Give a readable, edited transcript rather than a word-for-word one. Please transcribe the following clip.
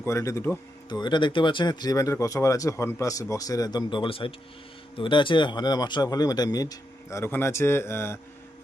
Quality দুটো। তো এটা দেখতে পাচ্ছেন 3 ব্যান্ডের ক্রসওভার আছে, হর্ন প্লাস বক্সের একদম ডবল সাইড। তো এটা আছে হর্নের মাস্টার ভলিউম, এটা মিড, আর ওখানে আছে।